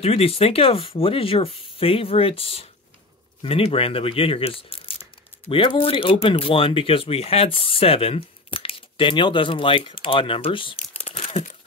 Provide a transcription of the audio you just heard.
Through these, think of what is your favorite mini brand that we get here, because we have already opened one because we had 7. Danielle doesn't like odd numbers.